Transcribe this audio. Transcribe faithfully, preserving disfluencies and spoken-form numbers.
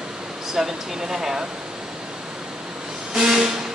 seventeen and a half.